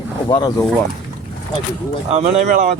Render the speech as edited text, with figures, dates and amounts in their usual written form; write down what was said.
ઉભા રહો, જોવું આમ. અમે નહીં મેળાવા.